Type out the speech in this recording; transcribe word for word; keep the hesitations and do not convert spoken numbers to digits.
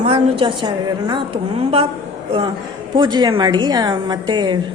ರಾಮಾನುಜಾಚಾರ್ಯರನ್ನ ತುಂಬ ಪೂಜೆ ಮಾಡಿ ಮತ್ತು.